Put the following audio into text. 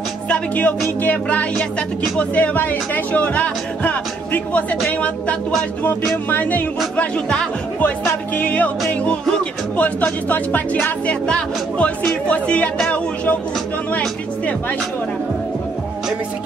Sabe que eu vim quebrar e é certo que você vai até chorar. Vi que você tem uma tatuagem do vampiro, mas nenhum vai ajudar. Pois sabe que eu tenho o look, pois tô de sorte pra te acertar. Pois se fosse até o jogo, o não é crítico, você vai chorar. MC.